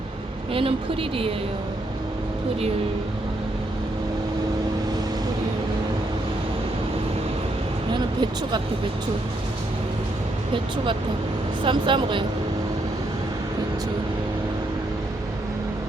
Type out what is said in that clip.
얘는 프릴이에요. 프릴. 프릴. 얘는 배추 같아, 배추. 배추 같아. 쌈 싸 먹어요. 배추.